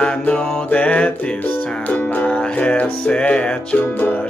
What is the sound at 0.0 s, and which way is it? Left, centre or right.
Music, left.